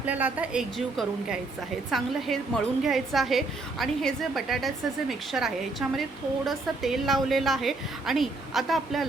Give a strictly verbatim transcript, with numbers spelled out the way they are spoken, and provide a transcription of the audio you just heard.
आपल्याला आता एकजीव करून घ्यायचं आहे. चांगलं हे मळून घ्यायचं आहे आणि हे जे बटाट्याचं जे मिक्सचर आहे ह्याच्यामध्ये थोडंसं तेल लावलेलं आहे आणि आता आपल्याला.